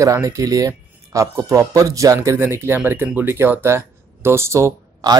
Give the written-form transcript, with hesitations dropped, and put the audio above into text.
कराने के लिए, आपको प्रॉपर जानकारी देने के लिए अमेरिकन बुली क्या होता है। दोस्तों, आज।